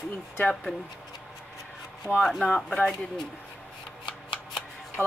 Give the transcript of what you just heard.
Inked up and whatnot, but I didn't. Well,